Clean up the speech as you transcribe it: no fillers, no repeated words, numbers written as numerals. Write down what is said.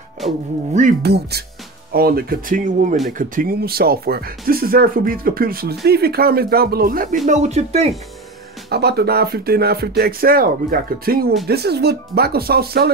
reboot on the Continuum and the Continuum software. This is Eric from Eazy Computer Solutions. Leave your comments down below. Let me know what you think about the 950 and 950 XL. We got Continuum. This is what Microsoft's selling.